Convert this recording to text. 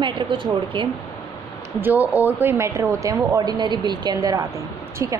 Matter को छोड़ के जो और कोई मैटर होते हैं वो ऑर्डिनरी बिल के अंदर आते हैं, ठीक है।